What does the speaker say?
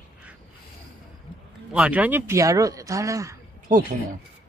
我这你憋着，咱俩。头疼吗？